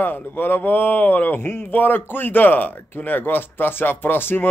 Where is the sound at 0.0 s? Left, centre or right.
Left.